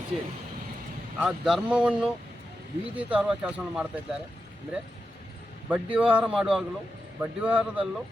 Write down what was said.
ಸೇರಿ ಆ ಧರ್ಮವನ್ನು ಬೀದಿ ತರುವ ಕೆಲಸವನ್ನು ಮಾಡ್ತಾ ಇದ್ದಾರೆ. ಅಂದರೆ ಬಡ್ಡಿ ವ್ಯವಹಾರ ಮಾಡುವಾಗಲೂ ಬಡ್ಡಿ ವ್ಯವಹಾರದಲ್ಲೂ.